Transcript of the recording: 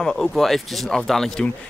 Gaan we ook wel eventjes een afdalingje doen.